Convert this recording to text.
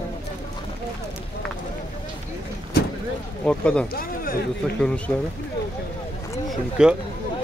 Orqadan, do'stlar, ko'rinishlari. Shumka.